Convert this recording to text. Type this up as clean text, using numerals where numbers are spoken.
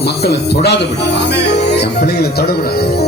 மக்களை தொடாதபடி, என் பிள்ளைங்களை தொடக்கூடாது.